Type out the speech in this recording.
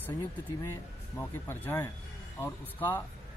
संयुक्त टीमें मौके पर जाएं और उसका।